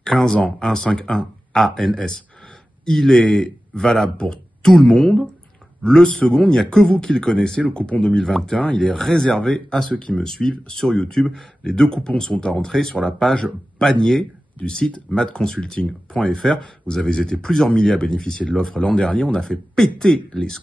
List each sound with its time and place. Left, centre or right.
0.0 s speech: centre
8.0 s speech: centre